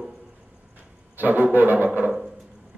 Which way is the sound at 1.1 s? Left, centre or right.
Right.